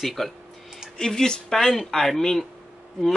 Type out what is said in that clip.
If you spend, I mean,